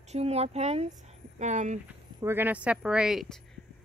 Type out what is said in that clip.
Two more pens. We're going to separate.